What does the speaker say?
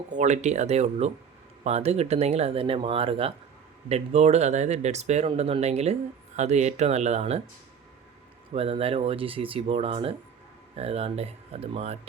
Quality അതേ ഉള്ളൂ. അപ്പോൾ അത് കിട്ടുന്നെങ്കിൽ അത് തന്നെ മാറുക. ഡെഡ് ബോർഡ്, അതായത് ഡെഡ് സ്പെയർ ഉണ്ടെന്നുണ്ടെങ്കിൽ അത് ഏറ്റവും നല്ലതാണ്. അപ്പോൾ അതെന്തായാലും OGCC ബോർഡാണ്. ഏതാണ്ട് അത് മാറ്റി.